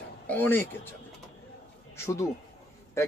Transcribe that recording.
অনেকে চান। শুধু।